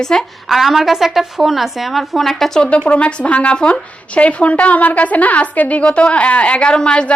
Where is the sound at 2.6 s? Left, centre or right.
Left.